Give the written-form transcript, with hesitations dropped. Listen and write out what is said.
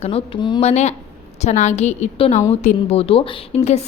ತುಂಬಾ ಚೆನ್ನಾಗಿ ಇಟ್ಟು ನಾವು ತಿನ್ಬೋದು. In case.